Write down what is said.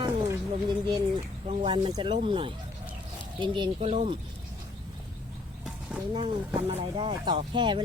ลมเย็นๆกลางวันมันจะร่มหน่อย เย็นๆก็ร่ม ไปนั่งทำอะไรได้ต่อแค่ไว้